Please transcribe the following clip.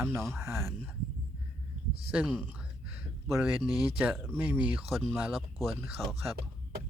ำหนองหาน ซึ่ง บริเวณนี้จะไม่มีคนมารบกวนเขาครับ